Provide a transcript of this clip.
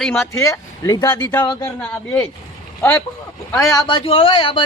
માથે લીધા દીધા વગરના આ બે. અય, આ બાજુ આવે, આ બાજુ.